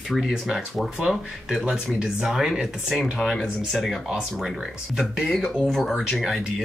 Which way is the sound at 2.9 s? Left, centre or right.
Centre.